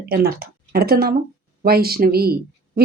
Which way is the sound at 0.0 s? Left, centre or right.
Right.